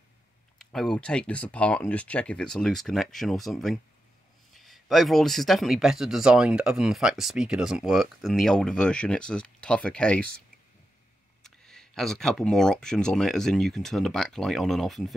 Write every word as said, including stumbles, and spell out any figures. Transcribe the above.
I will take this apart and just check if it's a loose connection or something. But overall, this is definitely better designed, other than the fact the speaker doesn't work, than the older version. It's a tougher case. Has a couple more options on it, as in you can turn the backlight on and off and things.